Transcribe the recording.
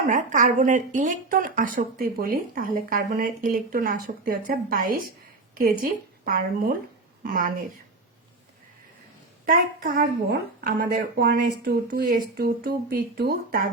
আমরা কার্বনের ইলেকট্রন আসক্তি বলি, তাহলে কার্বনের ইলেকট্রন আসক্তি হচ্ছে 22 কেজি পার মোল মানের। তাই কার্বন আমাদের 1s2, 2s2, 2p2 তার।